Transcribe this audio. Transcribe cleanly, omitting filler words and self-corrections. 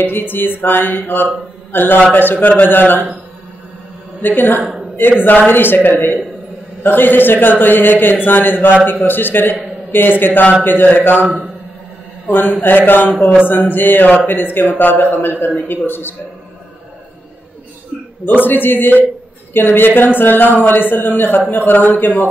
मीठी चीज़ खाएं और अल्लाह का शुक्र बजा लाएं। लेकिन एक ज़ाहिरी शक्ल है, हकीकी शक्ल तो ये है कि इंसान इस बात की कोशिश करे कि इस किताब के जो अहकाम हैं उन अहकाम को वो समझे और फिर इसके मुताबिक अमल करने की कोशिश करे। दूसरी चीज़ ये कि नबी अकरम सल्लल्लाहु अलैहि वसल्लम ने ख़त्म कुरान के मौके।